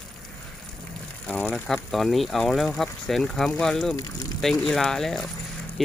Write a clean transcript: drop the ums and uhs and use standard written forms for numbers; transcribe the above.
เอาแล้วครับ ตอนนี้เอาแล้วครับแสนคำก็เริ่มเต็งอีลาแล้ว